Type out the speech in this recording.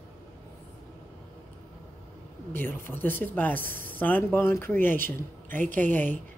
Beautiful. This is by Sunborn Creation, aka